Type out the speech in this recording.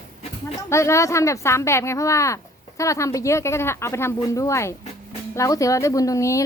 มันต้อง เราทำแบบสามแบบไงเพราะว่าถ้าเราทำไปเยอะแกก็จะเอาไปทำบุญด้วย เราก็ถือว่าได้บุญตรงนี้